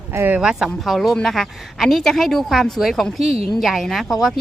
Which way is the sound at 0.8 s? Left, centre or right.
Centre.